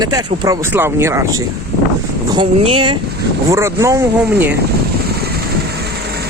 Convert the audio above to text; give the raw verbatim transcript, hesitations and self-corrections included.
Не те, що в православній раші. В говні, в родному говні.